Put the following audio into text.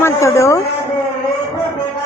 హనుమంతుడు.